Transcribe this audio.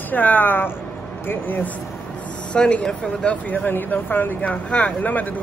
Child, it is sunny in Philadelphia, honey. It done finally got hot, and I'm about to do